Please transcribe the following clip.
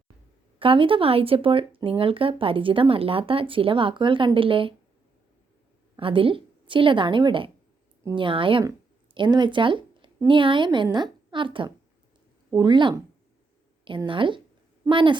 കവിത വായിച്ചപ്പോൾ നിങ്ങൾക്ക് പരിചിതമല്ലാത്ത ചില വാക്കുകൾ കണ്ടില്ലേ? അതിൽ ചിലതാണിവിടെ. ന്യായം എന്ന് വെച്ചാൽ ന്യായം എന്ന് അർത്ഥം. ഉള്ളം എന്നാൽ മനസ്സ്.